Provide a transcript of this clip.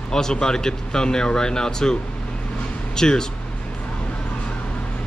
Also about to get the thumbnail right now too. Cheers.